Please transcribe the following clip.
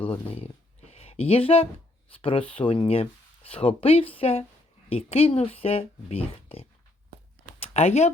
Їжак спросоння схопився і кинувся бігти. А я.